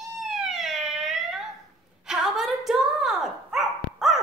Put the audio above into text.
How about a dog?